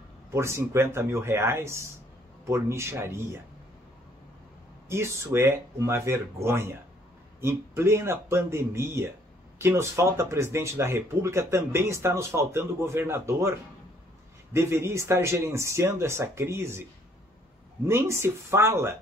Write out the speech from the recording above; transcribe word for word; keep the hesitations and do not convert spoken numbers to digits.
Por cinquenta mil reais, por mixaria. Isso é uma vergonha. Em plena pandemia, que nos falta presidente da República, também está nos faltando governador. Deveria estar gerenciando essa crise. Nem se fala.